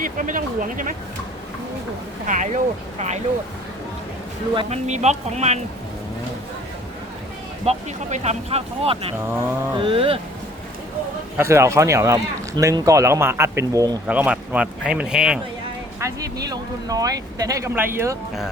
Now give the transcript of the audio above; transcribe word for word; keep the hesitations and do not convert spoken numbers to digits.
พก็ไม่ต้องหวงใช่ไหม ไม่หวงขายโลดขายโลดรวยมันมีบล็อกของมันบล็อกที่เขาไปทำข้าวทอดนะ อ๋อ เออ ก็คือเอาข้าวเหนียวมานึ่งก่อนแล้วก็มาอัดเป็นวง แล้วก็มามาให้มันแห้ง อาชีพนี้ลงทุนน้อย แต่ได้กำไรเยอะ อ่า